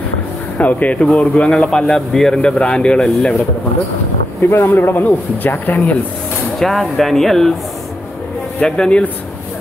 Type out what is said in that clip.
Okay, Tuborg, അങ്ങനെയുള്ള പല ബിയറിന്റെ ബ്രാൻഡുകളെല്ലാം ഇവിടെ കിടപ്പുണ്ട്. ഇപ്പോൾ നമ്മളിവിടെ വന്നു Jack Daniels, Jack Daniels, Jack Daniels.